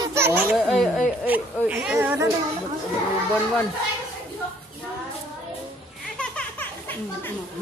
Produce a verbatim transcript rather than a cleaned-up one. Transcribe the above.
Okay, ay, ay, ay, ay, ay, ay. Uban man.